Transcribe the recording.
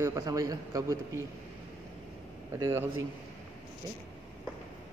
Pasang balik lah cover tepi pada housing. Okay.